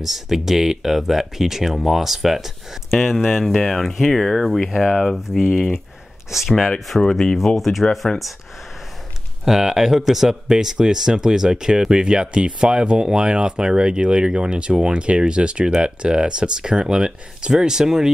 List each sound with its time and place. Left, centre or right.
0.0 s speech: centre
4.6 s speech: centre
4.9 s speech: centre
6.9 s speech: centre
9.4 s speech: centre